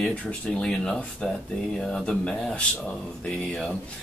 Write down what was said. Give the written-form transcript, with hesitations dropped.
Interestingly enough, that the mass of the